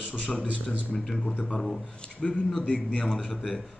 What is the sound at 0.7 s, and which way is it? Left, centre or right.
Speech, centre.